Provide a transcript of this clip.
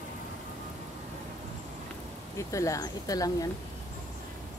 Dito lang, ito lang yan.